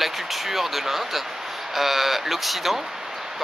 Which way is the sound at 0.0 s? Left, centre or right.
Centre.